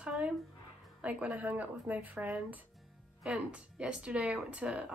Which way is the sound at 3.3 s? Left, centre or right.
Right.